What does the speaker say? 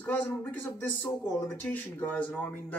Guys, because of this so-called limitation, guys, I mean,